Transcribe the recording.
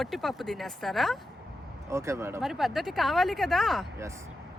ఒట్టి పప్పు తినేస్తారా? Okay madam. మరి పద్ధతి కావాలి కదా. ఎస్.